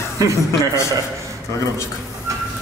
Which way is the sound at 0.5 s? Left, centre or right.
Left.